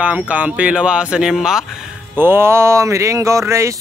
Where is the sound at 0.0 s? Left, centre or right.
Right; by 1.6 s centre.